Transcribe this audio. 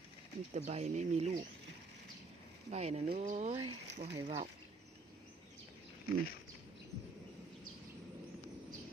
มีแต่ใบไม่มีลูก ใบน่ะโอ้ยบ่ให้เว้า